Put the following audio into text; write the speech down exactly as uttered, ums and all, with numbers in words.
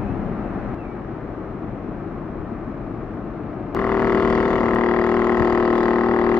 (no speech)